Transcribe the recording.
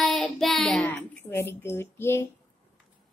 Bank. Bank. Very good. ये?